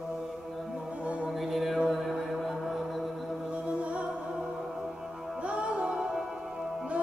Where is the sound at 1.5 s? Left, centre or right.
Centre.